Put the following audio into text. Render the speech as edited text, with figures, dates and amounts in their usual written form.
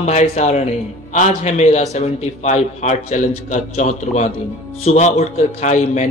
भाई सारणे, आज है मेरा 75 हार्ड चैलेंज का 74वां दिन। सुबह उठकर खाई मैंने।